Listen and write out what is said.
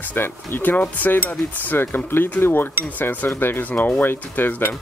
Extent. You cannot say that it's a completely working sensor, there is no way to test them.